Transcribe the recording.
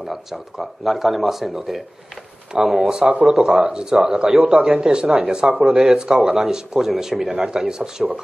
なっちゃうとかなりかねませんので、サークルとか実はだから用途は限定してないんで、サークルで使おうが何し個人の趣味で何か印刷しようが。